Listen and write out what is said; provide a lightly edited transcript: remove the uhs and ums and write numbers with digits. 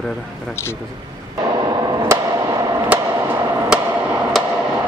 गरेर राखिएको छ।